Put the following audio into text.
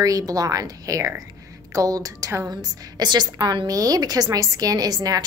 Blonde hair, gold tones. It's just on me because my skin is